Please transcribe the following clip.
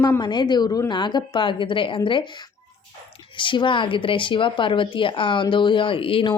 ನಿಮ್ಮ ಮನೆ ದೇವರು ನಾಗಪ್ಪ ಆಗಿದ್ದರೆ, ಅಂದರೆ ಶಿವ ಆಗಿದ್ದರೆ, ಶಿವ ಪಾರ್ವತಿಯ ಒಂದು ಏನು.